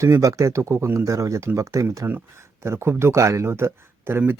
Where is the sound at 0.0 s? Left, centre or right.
Right.